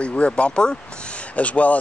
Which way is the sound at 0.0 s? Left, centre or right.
Left.